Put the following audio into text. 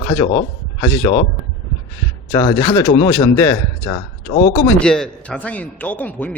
하시죠. 자, 이제 한 달 조금 넘으셨는데, 자, 조금은 이제 잔상이 조금 보입니다.